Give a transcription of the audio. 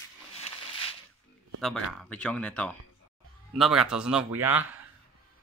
Dobra, wyciągnę to. Dobra, to znowu ja.